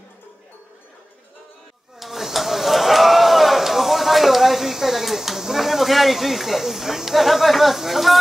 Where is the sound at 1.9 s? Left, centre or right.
Centre.